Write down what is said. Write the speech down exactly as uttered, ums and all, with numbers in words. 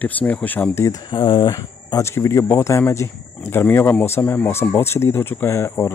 Tips में खुश आमदीद। आज की वीडियो बहुत अहम है जी। गर्मियों का मौसम है, मौसम बहुत शदीद हो चुका है और।